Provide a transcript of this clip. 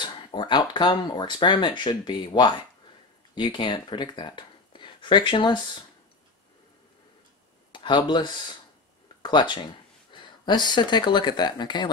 Or outcome or experiment should be why. You can't predict that. Frictionless, hubless, clutching. Let's take a look at that, okay?